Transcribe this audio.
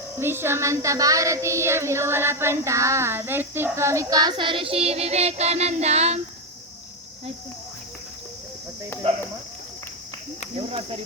విశ్వమంత భారతీయ విలువల పంట, వ్యక్తిత్వ వికాస ఋషి వివేకానంద. రచయిత ఎవరమ్మా? ఎవరు రాశారు?